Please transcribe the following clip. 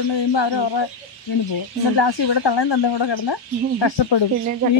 കഴിയുമ്പോൾ അവരെ ഇതിന് പോകും. എന്നിട്ട് ലാസ്റ്റ് ഇവിടെ തള്ളയും തന്തയും കൂടെ കിടന്ന് കഷ്ടപ്പെടും.